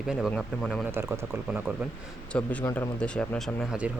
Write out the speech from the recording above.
এবং আপনি মনে মনে তার কথা কল্পনা করবেন। 24 ঘন্টার মধ্যে সে আপনার সামনে হাজির হবে।